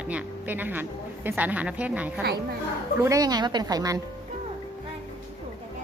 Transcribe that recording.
เนี่ยเป็นอาหารเป็นสารอาหารประเภทไหนคะ ไขมัน รู้ได้ยังไงว่าเป็นไขมัน มันถูกกับ